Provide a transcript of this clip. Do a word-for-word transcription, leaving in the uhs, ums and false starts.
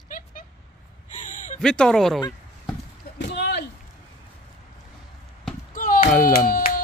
فيتورورو. جول. جول. ألم.